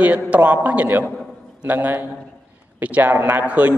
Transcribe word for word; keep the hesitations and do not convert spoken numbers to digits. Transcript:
ទ្រព្យញាតិញោមហ្នឹងហើយពិចារណាឃើញ។